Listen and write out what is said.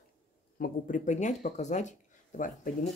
Могу приподнять, показать. Давай, подниму.